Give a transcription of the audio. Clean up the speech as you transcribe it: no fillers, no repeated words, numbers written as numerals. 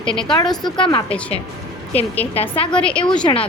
તેને ગાળો શું કામ આપે છે તેમ કહેતા સાગરે એવું જણાવ્યું.